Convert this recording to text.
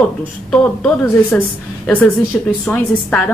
Todas essas instituições estarão.